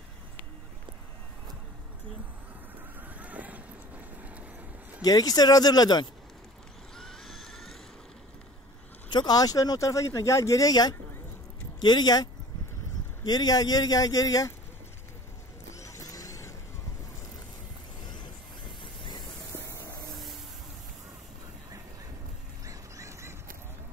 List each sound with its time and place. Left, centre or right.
3.0 s vehicle: centre
5.0 s speech: left
7.0 s vehicle: centre
9.1 s speech: left
15.7 s vehicle: left
18.0 s vehicle: left
22.7 s duck: right